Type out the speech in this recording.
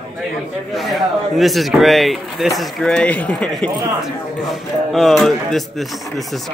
This is great. This is great. Oh, this is.